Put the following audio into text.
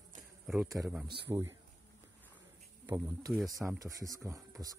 Router mam swój. Pomontuję sam to wszystko.